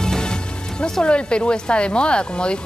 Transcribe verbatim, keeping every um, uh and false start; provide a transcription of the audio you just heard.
No solo el Perú está de moda, como dijo